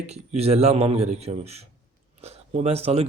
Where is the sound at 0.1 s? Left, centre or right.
Right.